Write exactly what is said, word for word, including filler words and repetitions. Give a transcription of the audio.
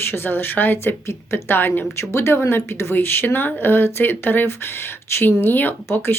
Що залишається під питанням, чи буде вона підвищена, цей тариф, чи ні, поки